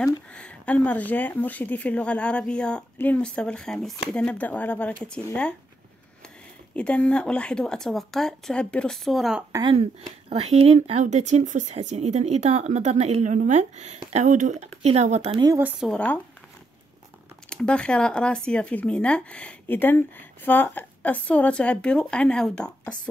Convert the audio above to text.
المرجع مرشدي في اللغة العربية للمستوى الخامس. إذا نبدأ على بركة الله. إذا ألاحظ وأتوقع تعبر الصورة عن رحيل عودة فسحة. إذا نظرنا إلى العنوان أعود إلى وطني، والصورة باخرة راسية في الميناء. إذا فالصورة تعبر عن عودة.